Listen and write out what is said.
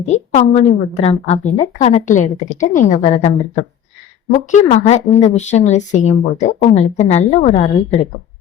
பங்குனி உத்திரம் அப்படின்னு கணக்குல எடுத்துக்கிட்டு நீங்க விரதம் இருக்கணும். முக்கியமாக இந்த விஷயங்களை செய்யும் போது உங்களுக்கு நல்ல ஒரு அருள் கிடைக்கும்.